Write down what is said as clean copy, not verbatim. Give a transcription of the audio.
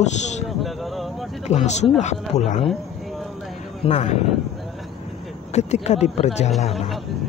Terus langsunglah pulang. Nah, ketika di perjalanan.